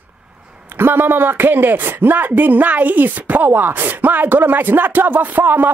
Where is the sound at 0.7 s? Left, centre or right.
Right.